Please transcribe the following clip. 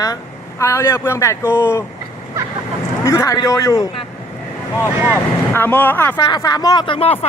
เอาเร็วเปลืองแบตกู นี่กูถ่ายวิดีโออยู่ มอบ มอบฟ้ามอบตั้งมอบฟ้า